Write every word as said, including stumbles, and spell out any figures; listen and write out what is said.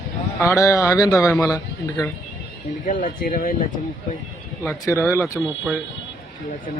ఆడ అవి ఎంత అవి మళ్ళీ ఇంటికాడ? ఇంటికెళ్ళి లక్ష ఇరవై, లక్ష ముప్పై. లక్ష ఇరవై, లక్ష ముప్పై. లక్ష.